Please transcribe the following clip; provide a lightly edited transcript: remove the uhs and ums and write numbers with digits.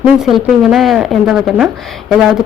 Means ஹெல்ப்பிங்னா எந்த வகைன்னா ஏதாவது.